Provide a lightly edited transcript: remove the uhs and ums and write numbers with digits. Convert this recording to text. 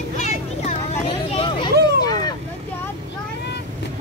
Lên trên.